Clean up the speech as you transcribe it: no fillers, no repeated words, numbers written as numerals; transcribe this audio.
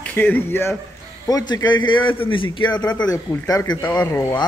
Qué día. Puchica, dije yo, este ni siquiera trata de ocultar que estaba robando.